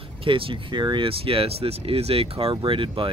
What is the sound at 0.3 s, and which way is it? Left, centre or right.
Speech, right.